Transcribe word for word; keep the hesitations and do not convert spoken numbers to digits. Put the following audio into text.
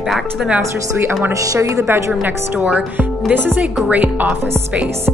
Back to the master suite, I wanna show you the bedroom next door. This is a great office space.